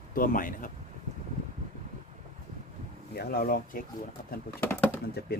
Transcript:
ตัวใหม่นะครับ เดี๋ยวเราลองเช็คดูนะครับท่านผู้ชมมันจะเป็น